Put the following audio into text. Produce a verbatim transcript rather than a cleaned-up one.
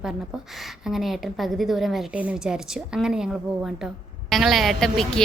പറഞ്ഞപ്പോൾ അങ്ങനെ ഏട്ടൻ പകുതി ദൂരം വരട്ടെ എന്ന് വിചാരിച്ചു. അങ്ങനെ ഞങ്ങൾ പോവാം കേട്ടോ. ഞങ്ങൾ ഏട്ടൻ പിക്ക്.